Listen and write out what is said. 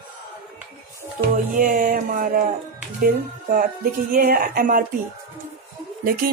तो ये है हमारा बिल का, देखिए ये है MRP, लेकिन।